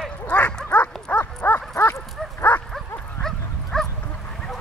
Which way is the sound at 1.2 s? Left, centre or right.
Left.